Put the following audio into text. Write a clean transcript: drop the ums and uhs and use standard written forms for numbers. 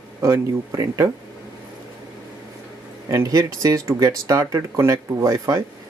a new printer. And here it says to get started, connect to Wi-Fi.